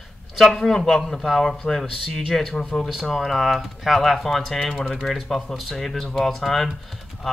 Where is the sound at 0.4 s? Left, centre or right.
Centre.